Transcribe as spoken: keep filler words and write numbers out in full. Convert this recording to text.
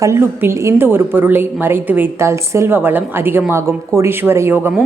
கல்லுப்பில் இந்த ஒரு பொருளை மறைத்து வைத்தால் செல்வ வளம் அதிகமாகும், கோடீஸ்வர யோகமும்.